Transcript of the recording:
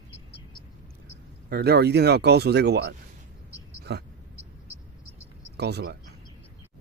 饵料一定要高出这个碗，看，高出来。